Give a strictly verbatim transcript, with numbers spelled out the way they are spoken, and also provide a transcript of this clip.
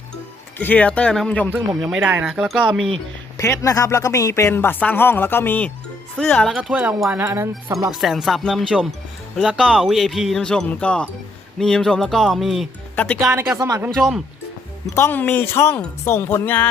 Creator นะคุณผู้ชมซึ่งผมยังไม่ได้นะ แล้วก็มีเพชรนะครับ แล้วก็มีเป็นบัตรสร้างห้อง แล้วก็มีเสื้อแล้วก็ถ้วยรางวัลนะอันนั้นสำหรับแสน sub นะคุณผู้ชม แล้วก็ VIP นะคุณผู้ชมก็ นี่คุณผู้ชมแล้วก็มีกติกาในการสมัครคุณผู้ชม ต้องมีช่องส่งผลงาน